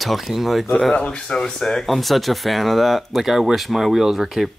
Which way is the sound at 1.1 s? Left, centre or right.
Centre.